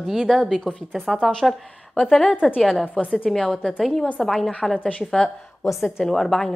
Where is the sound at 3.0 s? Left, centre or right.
Left.